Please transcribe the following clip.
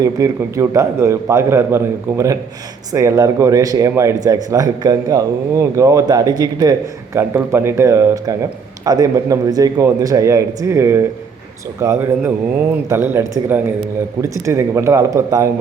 எப்படி இருக்கும் க்யூட்டாக இது பார்க்குறாரு பாருங்க குமரன். ஸோ எல்லாருக்கும் ஒரே ஷேம் ஆகிடுச்சு ஆக்சுவலாக. இருக்காங்க, அவங்க கோவத்தை அடக்கிக்கிட்டு கண்ட்ரோல் பண்ணிகிட்டு இருக்காங்க. அதே மாதிரி நம்ம விஜய்க்கும் வந்து ஷை ஆகிடுச்சு. ஸோ காவேரி வந்து ஊன் தலையில் அடிச்சுக்கிறாங்க. இதுங்களை குடிச்சிட்டு இதுங்க பண்ணுற அலப்பறை தாங்க.